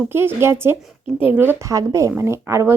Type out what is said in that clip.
শুকিয়ে গেছে, কিন্তু এগুলো তো থাকবে, মানে আর।